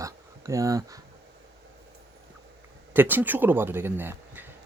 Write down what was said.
그냥 대칭축으로 봐도 되겠네.